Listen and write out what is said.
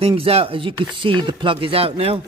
Things out. As you can see, the plug is out now.